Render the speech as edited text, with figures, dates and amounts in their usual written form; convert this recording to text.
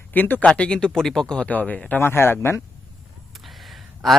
কিন্তু কাঠি কিন্তু পরিপক্ক হতে হবে, এটা মাথায় রাখবেন। আর